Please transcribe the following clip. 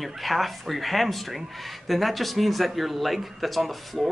Your calf or your hamstring, then that just means that your leg that's on the floor.